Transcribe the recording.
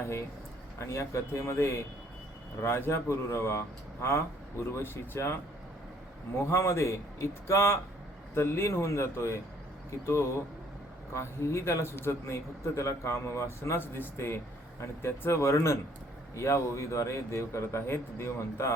आहे आणि या कथेमध्ये राजा पुरुरवा हा उर्वशीच्या मोहामध्ये इतका तल्लीन होऊन जातोय की तो काहीही त्याला सुचत नाही, फक्त त्याला कामवासनाच दिसते आणि त्याचं वर्णन या ओवीद्वारे देव करत आहेत. देव म्हणतात.